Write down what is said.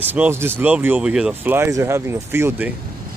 It smells just lovely over here. The flies are having a field day.